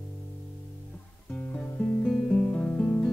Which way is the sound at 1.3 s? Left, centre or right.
Centre.